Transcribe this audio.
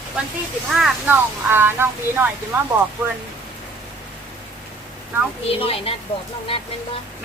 วันที่15น้องผีหน่อยจะมาบอกเพิ่น น้อง ผีหน่อยนัดบอกน้องนัดแม่นบ่